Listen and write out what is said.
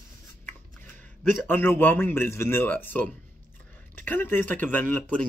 Bit underwhelming, but it's vanilla, so it kind of tastes like a vanilla pudding.